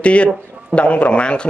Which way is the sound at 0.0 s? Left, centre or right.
Left.